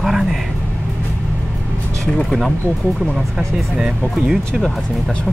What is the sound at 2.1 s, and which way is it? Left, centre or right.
Speech, centre.